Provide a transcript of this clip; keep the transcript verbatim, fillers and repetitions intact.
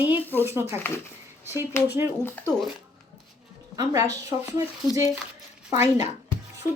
অনেক প্রশ্ন থাকে, সেই প্রশ্নের উত্তর আমরা সবসময় খুঁজে পাই না। শুধু।